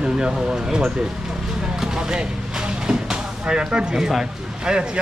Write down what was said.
两条好啊，偌济？哎呀，等下。 200。哎呀。